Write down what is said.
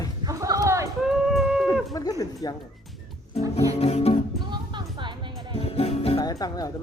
โอ้ย มันก็เป็นเสียง มึงลองตั้งสายไหมก็ได้ สายตั้งแล้วแต่